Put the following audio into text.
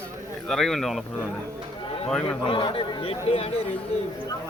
जरा एक मिनिट, मला पुढे जाऊ दे. एक मिनिट थांबा.